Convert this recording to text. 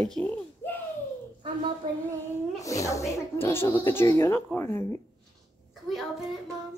Yay! I'm opening it. We open it. Tasha, look at your unicorn. Can we open it, Mom?